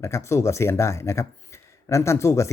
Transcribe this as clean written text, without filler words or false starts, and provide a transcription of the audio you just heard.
นะครับ สู้กับเซียนได้นะครับ นั้นท่านสู้กับ